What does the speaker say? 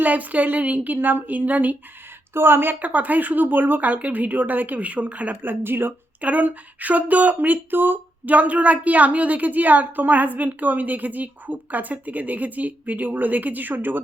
লাইফস্টাইলের রিঙ্কির নাম ইন্দ্রাণী। তো আমি একটা কথাই শুধু বলবো, কালকের ভিডিওটা দেখে ভীষণ খারাপ লাগছিল, কারণ সদ্য মৃত্যু যন্ত্রণা কি আমিও দেখেছি, আর তোমার হাজব্যান্ডকেও আমি দেখেছি, খুব কাছের থেকে দেখেছি, ভিডিওগুলো দেখেছি, সহ্য করতে।